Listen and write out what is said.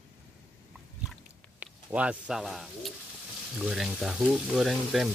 Wassalam. Goreng tahu, goreng tempe.